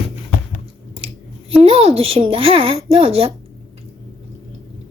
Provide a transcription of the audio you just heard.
Ne oldu şimdi? Ha? Ne olacak?